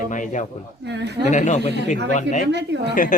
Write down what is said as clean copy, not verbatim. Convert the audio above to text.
ไม้เจ้าคุณแต่นั้นน้องเพิ่นสิขึ้นก่อนได้ เอาไปขึ้นน้ำได้ติวะ